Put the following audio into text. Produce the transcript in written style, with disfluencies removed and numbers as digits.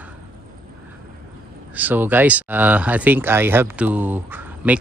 So guys, I think I have to make